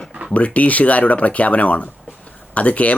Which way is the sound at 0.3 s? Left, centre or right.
Left.